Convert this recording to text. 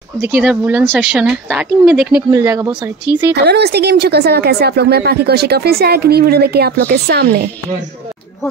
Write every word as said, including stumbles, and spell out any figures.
देखिए इधर woollen section है, स्टार्टिंग में देखने को मिल जाएगा बहुत सारी चीजें। हेलो नमस्ते, गेम चुका कैसे आप लोग, मैं पाखी कौशिक फिर से एक नई वीडियो लेके आप लोग के सामने। बहुत।